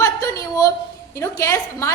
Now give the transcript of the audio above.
ಇವತ್ತು ನೀವು ಇನ್ನು ಕೇಸ್.